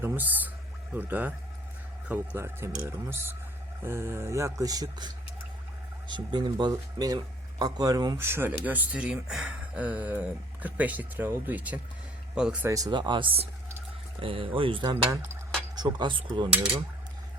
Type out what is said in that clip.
Burada tavuklar artemialarımız. Yaklaşık şimdi benim akvaryumum şöyle göstereyim. 45 litre olduğu için balık sayısı da az. O yüzden ben çok az kullanıyorum.